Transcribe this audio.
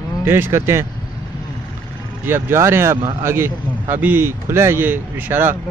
Test करते हैं जी। अब जा रहे हैं अब आगे, अभी खुला है ये इशारा।